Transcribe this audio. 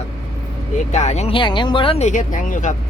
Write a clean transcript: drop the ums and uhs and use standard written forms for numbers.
เอกายังแห้งยังบ่ทันได้เฮ็ดหยังอยู่ครับ